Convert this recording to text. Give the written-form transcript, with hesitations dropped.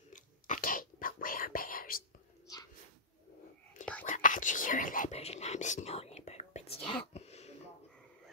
Okay, but we are bears. Yeah. Well, actually, you're a leopard and I'm a snow leopard, but still.